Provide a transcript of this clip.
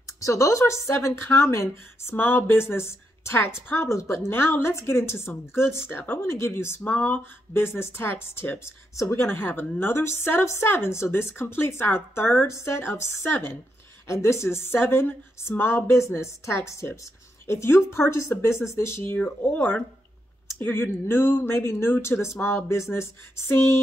So those are 7 common small business tax problems, but now let's get into some good stuff. I want to give you small business tax tips. So we're going to have another set of 7. So this completes our third set of 7. And this is 7 small business tax tips. If you've purchased a business this year, or you're new, maybe new to the small business scene,